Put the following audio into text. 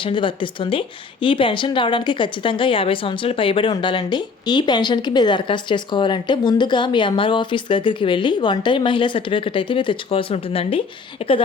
వర్తిస్తుంది. ఈ పెన్షన్ రావడానికి ఖచ్చితంగా 50 సంవత్సరాలు పైబడి ఉండాలండి. ఈ పెన్షన్కి మీరు దరఖాస్తు చేసుకోవాలంటే ముందుగా మీ ఎంఆర్ఓ ఆఫీస్ దగ్గరికి వెళ్ళి ఒంటరి మహిళ సర్టిఫికెట్ అయితే మీరు తెచ్చుకోవాల్సి ఉంటుందండి. ఇక.